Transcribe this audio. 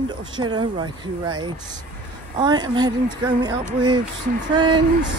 Of Shadow Raikou raids. I am heading to go meet up with some friends.